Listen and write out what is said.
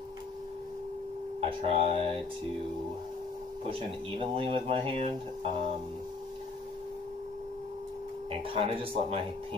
I try to push in evenly with my hand, and kind of just let my